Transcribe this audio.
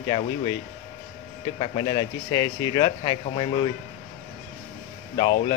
Chào quý vị, trước mặt mình đây là chiếc xe Sirius 2020 độ lên.